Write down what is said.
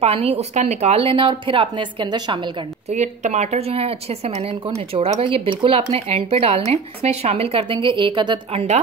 पानी उसका निकाल लेना और फिर आपने इसके अंदर शामिल करना। तो ये टमाटर जो है अच्छे से मैंने इनको निचोड़ा हुआ है, ये बिल्कुल आपने एंड पे डालने। इसमें शामिल कर देंगे एक अदद अंडा।